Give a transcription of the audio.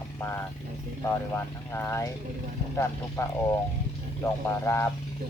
มาบริวารทั้งหลายทุกท่านทุกพระองค์จงมารับ